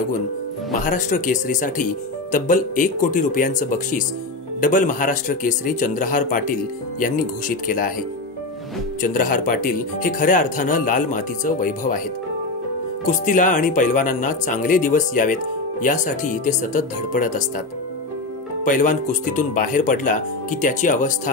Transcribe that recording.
बाळगून महाराष्ट्र केसरीसाठी तब्बल 1 कोटी रुपयांचं बक्षीस डबल महाराष्ट्र केसरी चंद्रहार पाटील यांनी घोषित केलं आहे. चंद्रहार पाटील हे खऱ्या अर्थानं लाल मातीचं वैभव आहेत. कुस्तीला आणि पैलवानांना चांगले दिवस यावेत यासाठी ते सतत धडपडत असतात. पैलवान कुस्तीतून बाहेर पडला की त्याची अवस्था.